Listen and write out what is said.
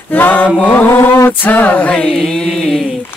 लामो छ है।